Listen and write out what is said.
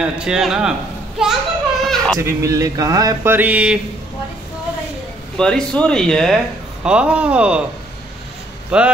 अच्छे हैं ना? से भी मिलने कहाँ है परी? परी सो रही है। हाँ।